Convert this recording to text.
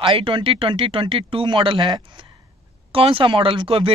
i20 2022 model है, कौन सा मॉडल, कोई।